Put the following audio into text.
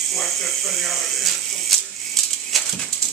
Wipe that thing out of the air filter.